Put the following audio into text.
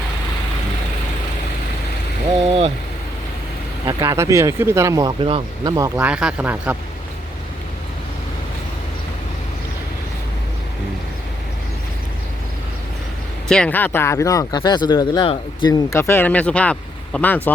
โอ้ย อากาศทั้งพี่คือมีแต่น้ำหมอกพี่น้อง น้ำหมอกหลายคักขนาดครับ แจ้งคาตาพี่น้อง กาแฟเสด็จแล้ว กินกาแฟนำแม่สุภาพประมาณ